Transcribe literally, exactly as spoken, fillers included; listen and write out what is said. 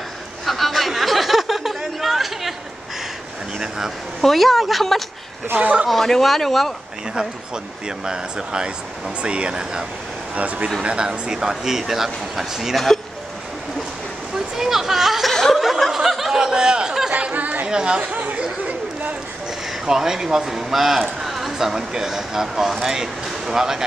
เอาเอาใหม่นะ อันนี้นะครับ โหยอย่าอย่ามันอ๋ออ๋อนึกว่านึกว่า อันนี้นะครับทุกคนเตรียมมาเซอร์ไพรส์น้องซีกันนะครับ เราจะไปดูหน้าตาน้องซีตอนที่ได้รับของขวัญชิ้นนี้นะครับ อุ๊ยจริงเหรอคะ ยอดเลยอ่ะ ตกใจมาก นี่นะครับ ขอให้มีความสุขมากๆสุขสันต์วันเกิดนะครับ ขอให้สุขภาพร่างกาย